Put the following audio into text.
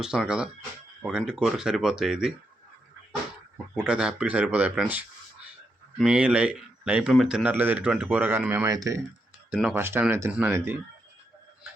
చూస్తున్నారు కదా, ఒక ఇంటి కూరకు సరిపోతాయి ఇది. ఒక పూట అయితే హ్యాపీగా సరిపోతాయి ఫ్రెండ్స్. మీ లైఫ్లో మీరు తిన్నారు లేదు ఎటువంటి కూర, కానీ మేమైతే తిన్నాం. ఫస్ట్ టైం నేను తింటున్నాను ఇది.